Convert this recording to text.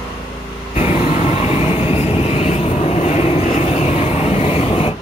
(no speech)